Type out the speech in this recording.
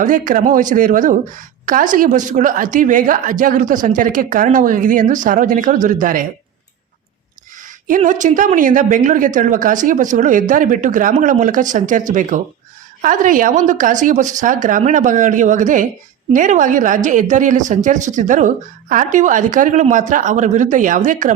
ಯಾವುದೇ ಕ್ರಮ ವಹಿಸದೇ ಇರುವುದು ಖಾಸಗಿ ಬಸ್ಸುಗಳು ಅತಿ ವೇಗ, ಅಜಾಗೃತ ಸಂಚಾರಕ್ಕೆ ಕಾರಣವಾಗಿದೆ ಎಂದು ಸಾರ್ವಜನಿಕರು ದೂರಿದ್ದಾರೆ. ಇನ್ನು ಚಿಂತಾಮಣಿಯಿಂದ ಬೆಂಗಳೂರಿಗೆ ತೆರಳುವ ಖಾಸಗಿ ಬಸ್ಸುಗಳು ಹೆದ್ದಾರಿ ಬಿಟ್ಟು ಗ್ರಾಮಗಳ ಮೂಲಕ ಸಂಚರಿಸಬೇಕು. ಆದರೆ ಯಾವೊಂದು ಖಾಸಗಿ ಬಸ್ಸು ಸಹ ಗ್ರಾಮೀಣ ಭಾಗಗಳಿಗೆ ಹೋಗದೆ ನೇರವಾಗಿ ರಾಜ್ಯ ಹೆದ್ದಾರಿಯಲ್ಲಿ ಸಂಚರಿಸುತ್ತಿದ್ದರೂ ಆರ್ಟಿಒ ಅಧಿಕಾರಿಗಳು ಮಾತ್ರ ಅವರ ವಿರುದ್ಧ ಯಾವುದೇ ಕ್ರಮ.